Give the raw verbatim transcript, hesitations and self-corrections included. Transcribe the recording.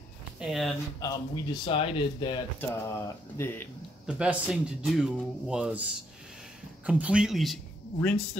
And um, we decided that uh, the, the best thing to do was completely rinse the